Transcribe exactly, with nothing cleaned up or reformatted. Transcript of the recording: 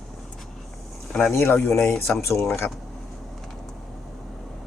ขณะนี้เราอยู่ในซัมซุงนะครับ